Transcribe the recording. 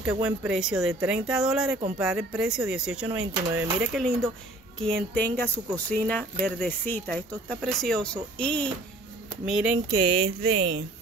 Qué buen precio, de $30, comprar el precio $18.99. Mire qué lindo quien tenga su cocina verdecita. Esto está precioso. Y miren que es de...